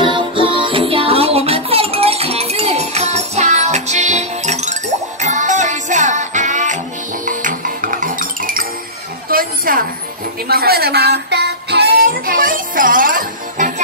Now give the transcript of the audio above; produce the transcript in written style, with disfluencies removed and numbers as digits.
好，我们再蹲一次，抱一下，蹲一下，你们会了吗？挥手。